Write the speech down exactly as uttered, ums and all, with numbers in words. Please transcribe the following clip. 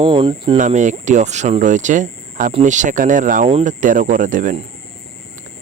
নামে একটি অপশন রয়েছে, আপনি সেখানে রাউন্ড তেরো করে দেবেন।